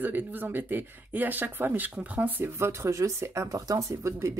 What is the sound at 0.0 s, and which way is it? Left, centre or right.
Speech, right.